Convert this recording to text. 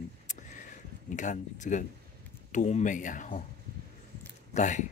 你看这个多美啊！吼，来。